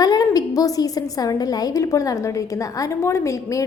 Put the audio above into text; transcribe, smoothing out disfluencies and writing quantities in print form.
Malayalam big boss season 7 ലൈവിൽ ഇപ്പോൾ നടന്നുകൊണ്ടിരിക്കുന്ന അനുമോൾ മിൽക്ക് മെയ്ഡ്.